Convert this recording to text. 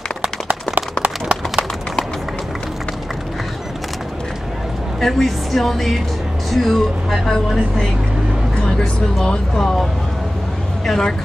And we still need to, I want to thank Congressman Lowenthal and our